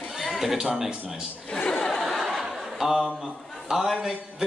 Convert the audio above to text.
The guitar makes noise. I make